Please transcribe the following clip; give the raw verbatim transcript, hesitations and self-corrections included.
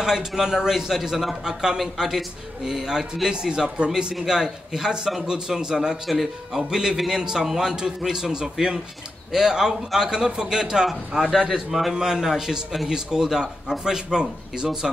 Hi to Lana Race, that is an up-and-coming artist. Uh, at least he's a promising guy. He has some good songs, and actually, I'll be living in some one, two, three songs of him. Yeah, I, I cannot forget uh, uh, that is my man. Uh, she's, uh, he's called uh, uh, Fresh Brown. He's also.